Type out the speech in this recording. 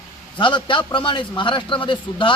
झालं, त्याप्रमाणेच महाराष्ट्रामध्ये सुद्धा.